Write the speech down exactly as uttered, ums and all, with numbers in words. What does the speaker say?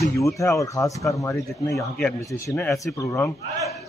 Youth है और ख़ासकर हमारे जितने यहाँ की एडमिनिस्ट्रेशन है, ऐसे प्रोग्राम।